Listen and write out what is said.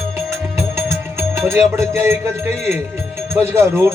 પછી આપણે ત્યાં એક જ કહીએ બસ કે.